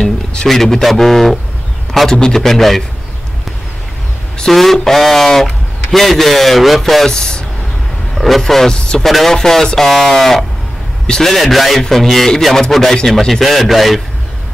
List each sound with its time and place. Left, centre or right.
0.0 s a sound: centre
0.5 s a man's voice: centre
4.5 s speech: centre
7.1 s speech: centre
8.2 s a man's voice: centre
11.3 s speech: centre